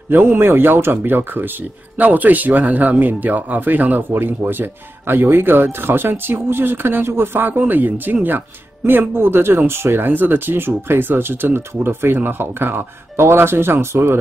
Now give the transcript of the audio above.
人物没有腰转比较可惜。那我最喜欢还是他的面雕啊，非常的活灵活现啊，有一个好像几乎就是看上去会发光的眼睛一样。面部的这种水蓝色的金属配色是真的涂的非常的好看啊，包括他身上所有的。